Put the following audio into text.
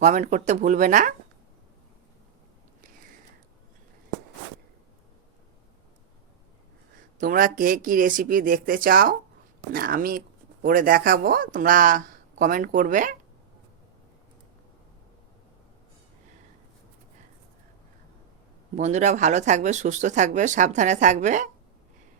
Comment করতে ভুলবে না। তোমরা কে কী রেসিপি দেখতে চাও আমি করে দেখাবো, তোমরা কমেন্ট করবে। বন্ধুরা ভালো থাকবে, সুস্থ থাকবে, সাবধানে থাকবে।